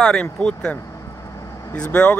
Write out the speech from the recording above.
Starim putem iz Beograda.